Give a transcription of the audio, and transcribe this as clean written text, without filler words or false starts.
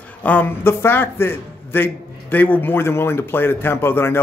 The fact that they were more than willing to play at a tempo that I know